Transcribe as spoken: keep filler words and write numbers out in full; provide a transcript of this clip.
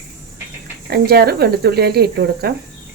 അഞ്ചാറ് വെളുത്തുള്ളി അല്ലി ഇട്ട് കൊടുക്കാം.